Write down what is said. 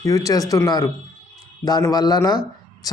Use చేస్తున్నారు. దాని వలన.